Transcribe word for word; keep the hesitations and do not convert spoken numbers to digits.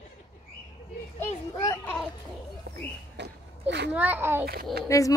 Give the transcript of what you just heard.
There's more airplanes. There's more airplanes. There's more.